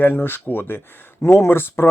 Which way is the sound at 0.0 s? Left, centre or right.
Left.